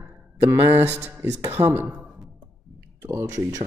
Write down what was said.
The mast is common to all three.